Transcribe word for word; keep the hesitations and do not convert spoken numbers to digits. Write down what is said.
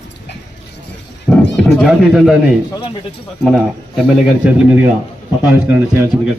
ఇప్పుడు జాతీయ జెండాని మన ఎమ్మెల్యే గారి చేతుల మీదుగా పతావిష్కరణ చేయాల్సిందిగా.